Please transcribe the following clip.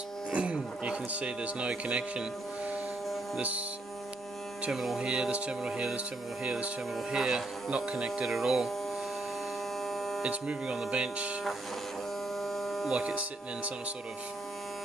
You can see there's no connection. This terminal here, this terminal here, this terminal here, this terminal here, not connected at all. It's moving on the bench like it's sitting in some sort of